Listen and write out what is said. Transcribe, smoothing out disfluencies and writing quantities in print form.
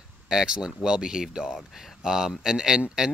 Excellent, well-behaved dog. And